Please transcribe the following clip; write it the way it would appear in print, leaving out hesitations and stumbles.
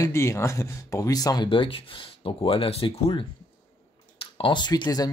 Le dire, hein, pour 800 V-Bucks. Donc voilà, c'est cool. Ensuite, les amis,